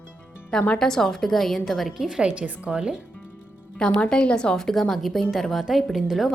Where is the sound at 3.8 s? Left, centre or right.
Centre.